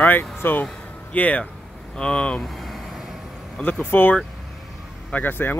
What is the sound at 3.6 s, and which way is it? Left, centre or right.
Speech, left.